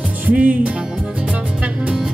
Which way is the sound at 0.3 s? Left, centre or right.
Right.